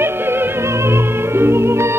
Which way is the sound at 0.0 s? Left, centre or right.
Right.